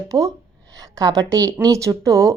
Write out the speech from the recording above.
చెప్పు. కాబట్టి నీ చుట్టూ.